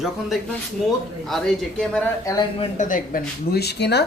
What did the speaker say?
যখন দেখবেন স্মুথ, আর এই যে ক্যামেরার অ্যালাইনমেন্টটা দেখবেন ব্লুইশ কিনা।